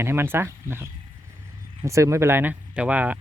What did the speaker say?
ให้มันซะนะครับ มันซึมไม่เป็นไรนะ แต่ว่า